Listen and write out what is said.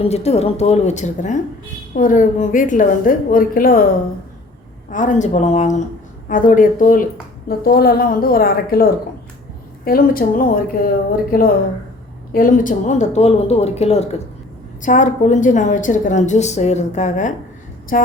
புழிஞ்சிட்டு வெறும் தோல் வச்சுருக்கிறேன். ஒரு வீட்டில் வந்து 1 கிலோ ஆரஞ்சு பழம் வாங்கணும். அதோடைய தோல், இந்த தோலெல்லாம் வந்து ஒரு அரை கிலோ இருக்கும். எலுமிச்சம்பழம் 1 கிலோ எலுமிச்சம்பழம், இந்த தோல் வந்து 1 கிலோ இருக்குது. சாறு புழிஞ்சு நான் வச்சுருக்கிறேன் ஜூஸ் செய்கிறதுக்காக.